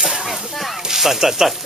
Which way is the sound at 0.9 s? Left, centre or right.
Centre.